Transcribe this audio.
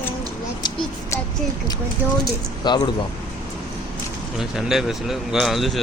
Leg piece கிடச்சிருக்கு கொஞ்சோண்டு. சாப்பிடுப்பா. Sunday special உங்கள் வந்து.